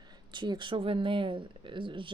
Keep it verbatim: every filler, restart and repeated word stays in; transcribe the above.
Чи якщо ви не.